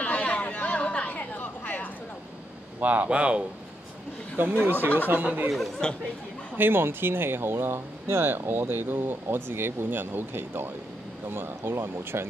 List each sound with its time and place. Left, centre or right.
0.0 s chatter: left
2.8 s speech: right
3.1 s speech: right
4.4 s speech: right
5.8 s speech: centre
6.5 s speech: right